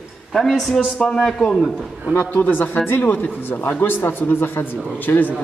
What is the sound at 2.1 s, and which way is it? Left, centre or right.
A man's voice, left.